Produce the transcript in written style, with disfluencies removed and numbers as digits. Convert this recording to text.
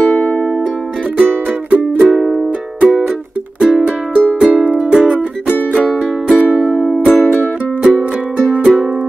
(no speech)